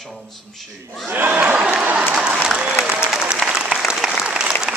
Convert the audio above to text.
On some shoes.